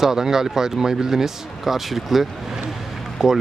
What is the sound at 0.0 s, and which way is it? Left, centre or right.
Speech, centre.